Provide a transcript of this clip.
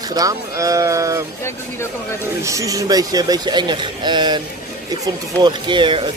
Gedaan. Ik denk ook niet dat ik hem ga doen. Suus is een beetje engig en ik vond het de vorige keer.